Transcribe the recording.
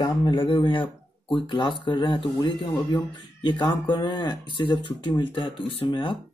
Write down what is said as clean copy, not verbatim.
काम में लगे हुए हैं या कोई क्लास कर रहे हैं तो बोलिए कि हम अभी ये काम कर रहे हैं, इससे जब छुट्टी मिलता है तो उस समय आप।